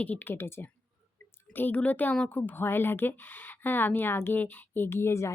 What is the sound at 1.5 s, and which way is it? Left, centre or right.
A woman's voice, left.